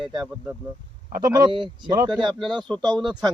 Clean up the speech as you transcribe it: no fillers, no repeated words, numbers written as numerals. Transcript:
त्या पद्धतीनं. आता मला आणि शेतकरी आपल्याला स्वतःहूनच सांगतात.